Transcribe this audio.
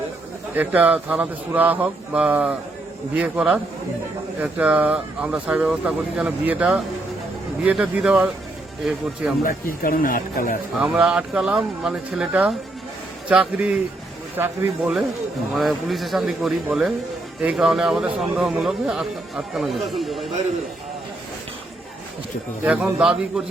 একটা থানাতে সুরাহা হোক বা বিয়ে করার একটা আমরা সাই ব্যবস্থা করছি, যেন বিয়েটা দিয়ে দেওয়ার এ করছি আমরা। কি কারণে আটকালে আজকে? আমরা আটকালাম মানে ছেলেটা চাকরি চাকরি বলে, মানে পুলিশে চাকরি করি বলে, এই কারণে আমাদের সন্দেহমূলক আটকানো গেছে। এখন দাবি করছি।